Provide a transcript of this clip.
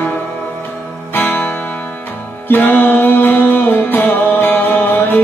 क्या।